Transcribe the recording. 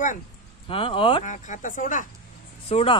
हाँ, और? हाँ, खाता सोडा। सोडा।